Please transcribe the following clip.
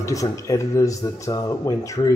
Different editors that went through.